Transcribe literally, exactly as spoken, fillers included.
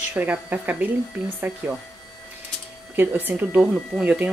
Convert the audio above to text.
Esfregar pra ficar bem limpinho isso aqui, ó. Porque eu sinto dor no punho, eu tenho.